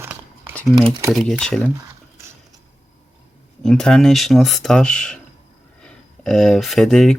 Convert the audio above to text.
Teammate'leri geçelim. International Star Federico.